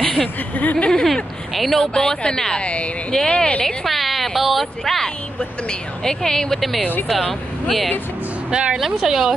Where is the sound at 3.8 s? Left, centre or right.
Centre.